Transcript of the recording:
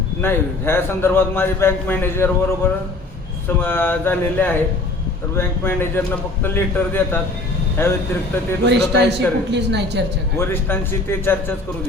नाही, ह्या संदर्भात माझे बँक मॅनेजर बरोबर झालेले आहे. तर बँक मॅनेजरनं फक्त लेटर देतात, ह्या व्यतिरिक्त ते दुसरं काहीच वरिष्ठांशी कुठलीच नाही चर्चा का? वरिष्ठांशी ते चर्चाच करू.